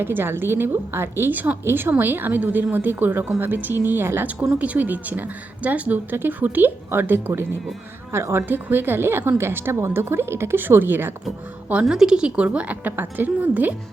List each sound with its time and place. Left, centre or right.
0.0 s a woman's voice: right
4.5 s a woman's voice: right
8.4 s a woman's voice: right
11.9 s a woman's voice: centre; by 13.7 s right